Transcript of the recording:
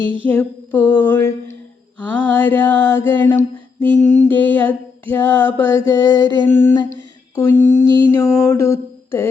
യപ്പോൾ ആരാകണം നിന്റെ അധ്യാപകരെന്ന് കുഞ്ഞിനോടുത്തരം.